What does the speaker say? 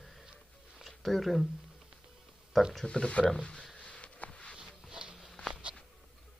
4. Так, 4 прямо.